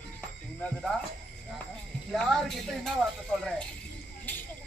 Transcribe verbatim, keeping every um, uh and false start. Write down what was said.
என்னதுடா? யாருக்கிட்ட என்ன வார்த்தை சொல்றேன்?